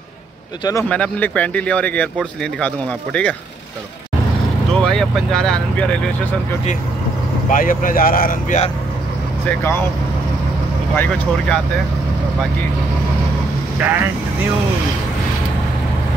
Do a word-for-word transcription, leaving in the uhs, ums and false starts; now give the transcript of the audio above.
तो चलो मैंने अपने लिए एक पैंटी लिया और एक एयरपोर्ट्स लिए, दिखा दूंगा मैं आपको, ठीक है। चलो तो भाई अपन जा रहे हैं आनंद विहार रेलवे स्टेशन, क्योंकि भाई अपना जा रहा है आनंद विहार से गाँव, तो भाई को छोड़ के आते हैं। और बाकी न्यू।